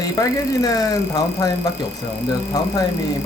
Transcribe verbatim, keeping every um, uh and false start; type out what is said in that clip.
이 빨개지는 downtime밖에 없어요. 근데 downtime이.